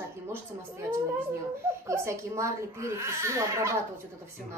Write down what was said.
Не может самостоятельно без нее. И всякие марли, перекиси, ну, обрабатывать вот это все надо.